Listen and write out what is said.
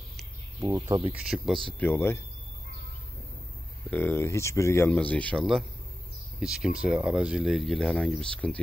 Bu tabii küçük basit bir olay. Hiçbiri gelmez inşallah. Hiç kimse aracıyla ilgili herhangi bir sıkıntı.